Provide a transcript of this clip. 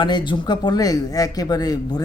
মানে ঝুমকা পরলে একেবারে ভরে।